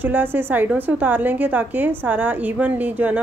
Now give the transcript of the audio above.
चूल्हा से साइडों से उतार लेंगे ताकि सारा इवनली जो है ना।